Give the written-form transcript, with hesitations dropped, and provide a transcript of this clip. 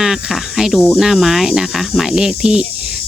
ค่ะ ให้ดูหน้าไม้นะคะ หมายเลขที่